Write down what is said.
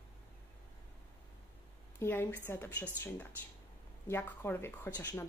I ja im chcę tę przestrzeń dać. Jakkolwiek, chociaż na